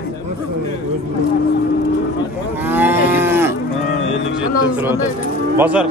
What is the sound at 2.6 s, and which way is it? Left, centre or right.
Moo, centre.